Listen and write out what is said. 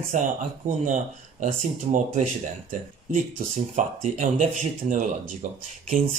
Alcun sintomo precedente. L'ictus infatti è un deficit neurologico che in